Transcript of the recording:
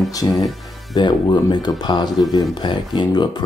That would make a positive impact in your